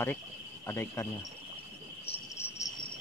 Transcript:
Tarik, ada ikannya.